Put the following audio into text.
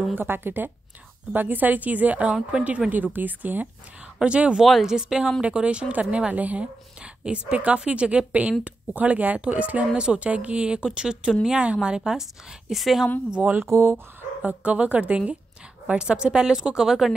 का पैकेट है और बाकी सारी चीज़ें अराउंड 20-20 रुपीज़ की हैं। और जो ये वॉल जिस पे हम डेकोरेशन करने वाले हैं, इस पे काफ़ी जगह पेंट उखड़ गया है, तो इसलिए हमने सोचा है कि ये कुछ चुन्नियाँ हैं हमारे पास, इससे हम वॉल को कवर कर देंगे। बट सबसे पहले उसको कवर करने